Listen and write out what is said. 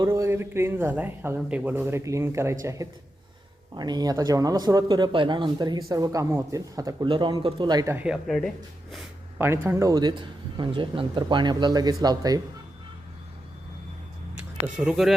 वगैरे क्लीन झाला आहे, अजून टेबल वगैरे क्लीन करायचे आहेत आणि आता जेवणाला सुरुवात करूया पहिला, नंतर ही सर्व कामं होतील. आता कूलर ऑन करतो, लाईट आहे आपल्याकडे. पाणी थंड होऊ देत, म्हणजे नंतर पाणी आपल्याला लगेच लावता येईल. तर सुरू करूया.